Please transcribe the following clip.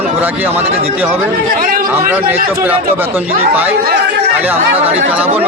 খোরাকি আমাদেরকে দিতে হবে। আমরা ন্যায্য প্রাপ্য বেতন যদি পাই তাহলে আমরা গাড়ি চালাবো।